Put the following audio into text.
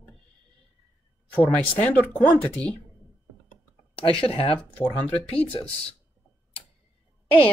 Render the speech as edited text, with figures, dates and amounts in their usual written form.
For my standard quantity, I should have 400 pizzas.